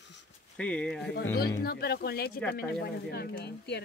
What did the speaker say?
Sí, ahí. No, pero con leche también es bueno. También.